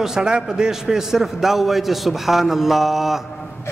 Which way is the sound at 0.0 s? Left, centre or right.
Centre.